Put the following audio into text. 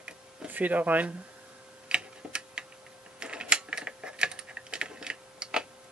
Feder rein.